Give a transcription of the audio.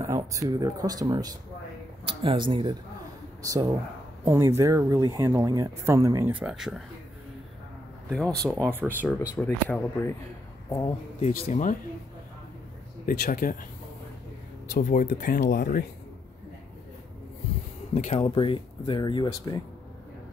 Out to their customers as needed. So only they're really handling it from the manufacturer. They also offer a service where they calibrate all the HDMI. They check it to avoid the panel lottery. They calibrate their USB.